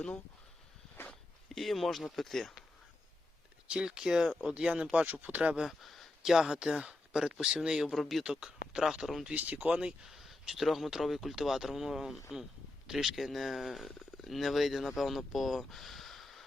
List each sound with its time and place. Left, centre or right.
1.5 s speech: centre
3.7 s speech: centre
5.8 s speech: centre
7.9 s speech: centre
8.2 s speech: centre
9.3 s speech: right
10.1 s speech: centre